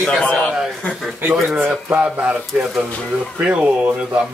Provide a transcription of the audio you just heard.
Toiselle päämäärätietoisuus, pillu on jotain.